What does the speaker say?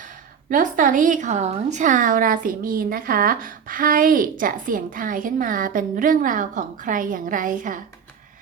Love Story ของชาวราศีมีนนะคะไพ่จะเสี่ยงทายขึ้นมาเป็นเรื่องราวของใครอย่างไรค่ะ